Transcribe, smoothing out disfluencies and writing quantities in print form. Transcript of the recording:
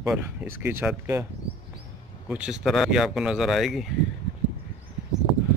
पर इसकी छत का कुछ इस तरह की आपको नज़र आएगी।